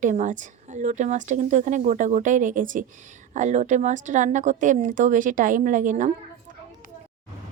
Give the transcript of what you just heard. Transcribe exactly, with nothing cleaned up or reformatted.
মাছ। আর লোটে মাছটা কিন্তু এখানে গোটা গোটাই রেখেছি। আর লোটে মাছটা রান্না করতে এমনিতেও বেশি টাইম লাগে না।